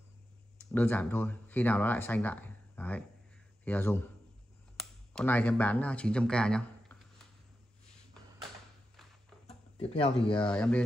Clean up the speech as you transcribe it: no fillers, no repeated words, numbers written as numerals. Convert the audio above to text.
Đơn giản thôi, khi nào nó lại xanh lại đấy thì là dùng. Con này thì em bán 900k nhá. Tiếp theo thì em lên.